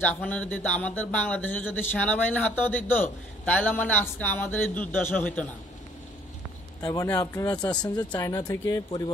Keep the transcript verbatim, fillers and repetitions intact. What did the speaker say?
জাপানের দিত, আমাদের বাংলাদেশে যদি সেনাবাহিনীর হাতেও দিত, তাহলে মানে আজকে আমাদের এই দুর্দশা হইতো না। তার মানে আপনারা চাচ্ছেন যে চায়না থেকে পরিবর্তন।